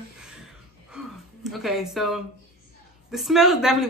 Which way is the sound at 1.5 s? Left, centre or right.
Centre.